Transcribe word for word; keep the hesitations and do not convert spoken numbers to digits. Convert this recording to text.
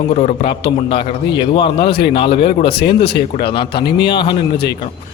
ஒரு பிராப்தம் உண்டாகிறது. எதுவாக இருந்தாலும் சரி, நாலு பேர் கூட சேர்ந்து செய்யக்கூடாது, நான் தனிமையாக நின்று ஜெயிக்கணும்.